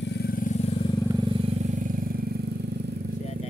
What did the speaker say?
เชื่อใจ